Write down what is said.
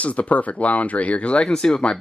This is the perfect lounge right here because I can see with my